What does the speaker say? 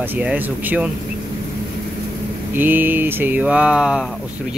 Capacidad de succión y se iba obstruyendo.